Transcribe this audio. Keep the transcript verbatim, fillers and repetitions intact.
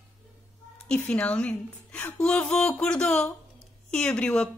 E finalmente o avô acordou e abriu a